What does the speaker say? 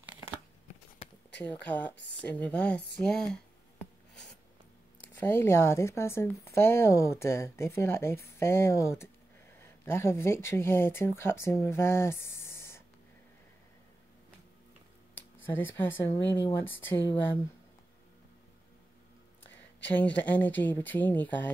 Two of Cups in reverse, yeah. Failure. This person failed. They feel like they failed. Lack of victory here. Two of Cups in reverse. So this person really wants to change the energy between you guys.